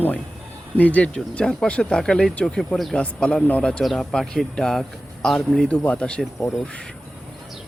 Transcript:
নিজের জন্য। চারপাশে তাকালেই চোখে পড়ে গাছপালার নড়াচড়া, পাখির ডাক আর মৃদু বাতাসের পরশ।